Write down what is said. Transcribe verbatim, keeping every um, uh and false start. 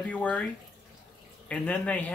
February, and then they